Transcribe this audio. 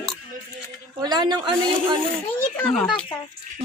Wala nang ano yung ano. Hingi ka ng basa.